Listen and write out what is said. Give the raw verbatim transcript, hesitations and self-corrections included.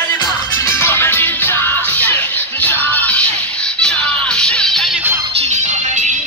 Elle est partie comme un ninja. Ninja, ninja. Elle est partie comme un ninja.